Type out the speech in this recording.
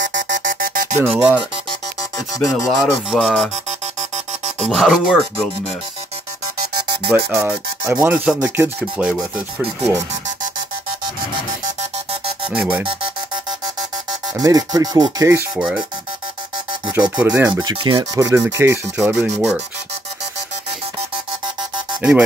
It's been a lot of work building this. But I wanted something the kids could play with. It's pretty cool. Anyway, I made a pretty cool case for it, which I'll put it in, but you can't put it in the case until everything works. Anyway.